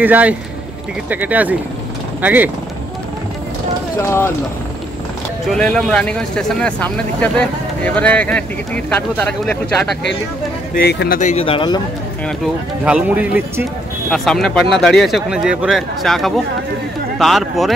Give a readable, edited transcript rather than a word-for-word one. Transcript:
যাই টিকিটটা কেটে আসি নাকি? চলো চলে এলাম রানীগঞ্জ স্টেশনের সামনের দিকটাতে। এবারে এখানে টিকিট কাটবো, তার আগে বলে একটু চাটা খেয়ে নিই। তো এইখানটাতে এই যে দাঁড়ালাম, এখানে একটু ঝালমুড়ি নিচ্ছি, আর সামনে পাটনা দাঁড়িয়ে আছে, ওখানে যেয়ে পরে চা খাবো। তারপরে।